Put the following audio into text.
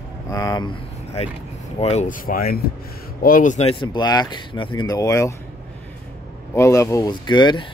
Oil was fine. Oil was nice and black, nothing in the oil. Oil level was good.